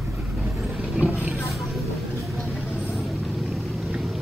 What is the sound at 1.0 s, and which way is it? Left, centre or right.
Vehicle, right.